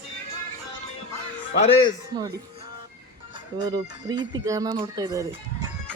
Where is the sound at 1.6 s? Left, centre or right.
Centre.